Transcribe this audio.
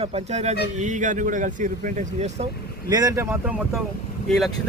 Panchayati Raj EE గారిని కూడా కలిసి రిప్రజెంటేషన్ చేస్తాం. లేదంటే మాత్రం మొత్తం ఈ లక్ష.